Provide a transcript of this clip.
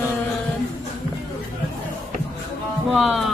와.